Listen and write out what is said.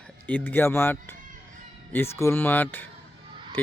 ঈদগাহ মাঠ, স্কুল মাঠ।